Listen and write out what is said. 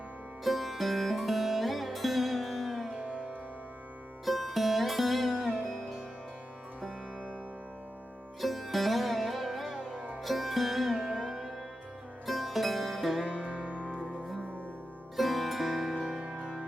(no speech)